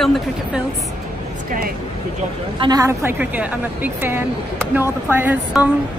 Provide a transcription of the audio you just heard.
Film the cricket fields. It's great. Good job, James. I know how to play cricket. I'm a big fan. I know all the players.